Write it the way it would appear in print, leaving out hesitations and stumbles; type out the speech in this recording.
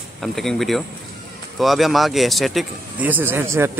I am taking video. तो अभी हम आ गए Asiatic, this is Asiatic.